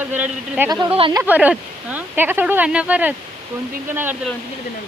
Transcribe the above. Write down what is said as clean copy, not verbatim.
त्याका सोडू घाल ना परत. त्याका सोडू घाल ना परत. कोणती नाही काढतो.